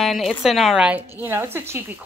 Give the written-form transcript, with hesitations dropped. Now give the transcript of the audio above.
It's an all right, you know, it's a cheapy.